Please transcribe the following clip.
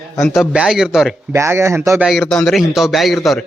ಅಂತ ಬ್ಯಾಗ್ ಇರ್ತಾವ್ರಿ. Bag ಎಂಥವ್ bag ಇರ್ತಾವ ಅಂದ್ರೆ ಇಂಥವ್ ಬ್ಯಾಗ್ ಇರ್ತಾವ್ರಿ.